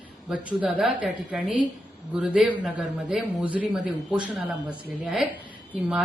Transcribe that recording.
बच्चूदादा त्या ठिकाणी गुरुदेव नगरमध्ये मोजरीमध्ये उपोषणाला बसलेले आहेत. ती.